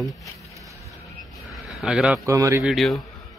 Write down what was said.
अगर आपको हमारी वीडियो।